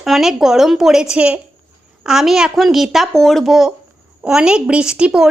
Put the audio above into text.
অনেক গরম পড়েছে, আমি এখন গীতা পড়ব, অনেক বৃষ্টি।